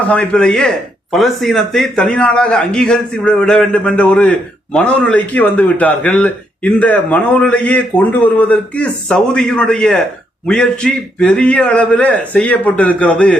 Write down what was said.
அமைப்பிலேயே பலஸ்தீனத்தை தனிநாடாக அங்கீகரித்து விட வேண்டும் என்ற ஒரு மனோநிலைக்கு வந்துவிட்டார்கள். இந்த மனோநிலையை கொண்டு வருவதற்கு சவுதியினுடைய முயற்சி பெரிய அளவில் செய்யப்பட்டிருக்கிறது.